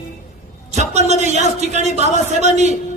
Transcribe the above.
56 मध्ये याच ठिकाणी बाबासाहेबांनी.